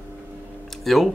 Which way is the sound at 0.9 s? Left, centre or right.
Centre.